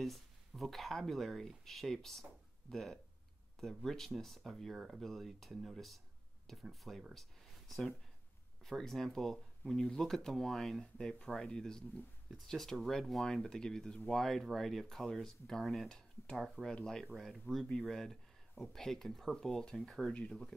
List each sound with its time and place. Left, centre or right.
0.0 s speech: centre
7.2 s a sound: centre
8.6 s speech: centre
12.4 s speech: centre
14.1 s speech: centre